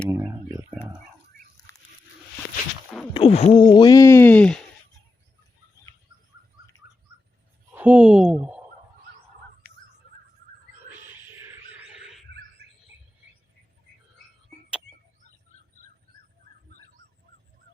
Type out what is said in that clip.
นะ หยุดแล้ว โอ้โหย โอ้